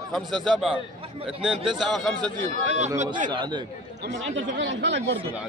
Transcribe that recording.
57 29 50. الله يوسع عليك. اما انت شغال على الخلق برضه.